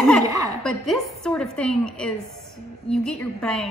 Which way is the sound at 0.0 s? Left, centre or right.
Centre.